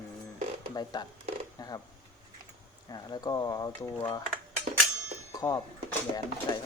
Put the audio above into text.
ใบตัดนะครับ แล้วก็เอาตัว ครอบแหวนใส่